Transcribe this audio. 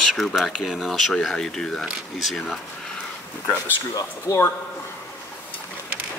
Screw back in, and I'll show you how you do that. Easy enough. Grab the screw off the floor.